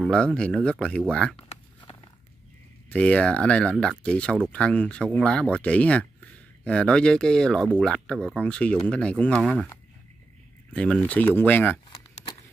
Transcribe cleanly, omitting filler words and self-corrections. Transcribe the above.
Lớn thì nó rất là hiệu quả. Thì ở đây là nó đặt trị sâu đục thân, sâu cuốn lá, bọ chỉ ha. Đối với cái loại bù lạch đó, bà con sử dụng cái này cũng ngon lắm mà. Thì mình sử dụng quen rồi.